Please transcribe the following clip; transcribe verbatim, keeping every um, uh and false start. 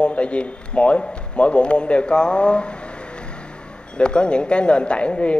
Tại vì mỗi mỗi bộ môn đều có đều có những cái nền tảng riêng.